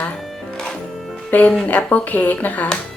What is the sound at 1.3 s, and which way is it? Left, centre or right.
Speech, left.